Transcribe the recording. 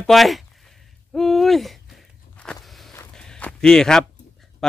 ปล่อย อุ้ย พี่ครับ ปลา